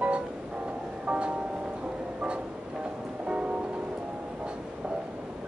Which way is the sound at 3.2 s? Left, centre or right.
Right.